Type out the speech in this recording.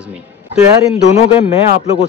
तो यार इन दोनों के मैं आप लोगों।